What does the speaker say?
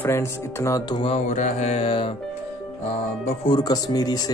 Friends, इतना धुआं हो रहा है बखूर कश्मीरी से।